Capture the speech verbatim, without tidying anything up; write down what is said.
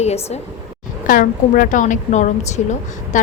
গেছে, কারণ কুমড়াটা অনেক নরম ছিল। তার।